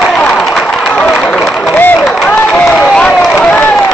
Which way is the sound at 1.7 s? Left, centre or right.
Left.